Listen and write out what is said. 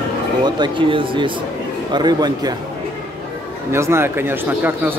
Вот такие здесь рыбоньки. Не знаю, конечно, как называются.